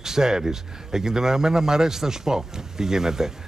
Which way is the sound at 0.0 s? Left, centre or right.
Centre.